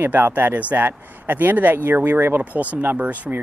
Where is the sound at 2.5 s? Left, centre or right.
Right.